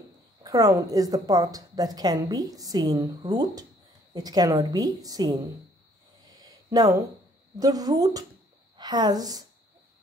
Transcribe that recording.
Crown is the part that can be seen. Root, it cannot be seen. Now, the root has